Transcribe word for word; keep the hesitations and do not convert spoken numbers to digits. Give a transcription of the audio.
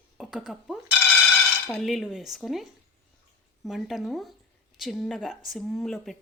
ఒక కప్పు పల్లీలు వేసుకొని మంటను చిన్నగా సిమ్లో పెట్టి.